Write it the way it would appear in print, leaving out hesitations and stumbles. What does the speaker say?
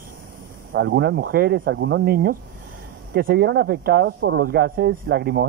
Algunas mujeres, algunos niños que se vieron afectados por los gases lacrimógenos.